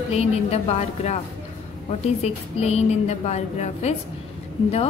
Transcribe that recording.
Explained in the bar graph. What is explained in the bar graph is the